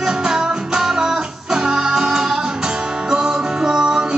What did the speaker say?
れたままさ。どこに。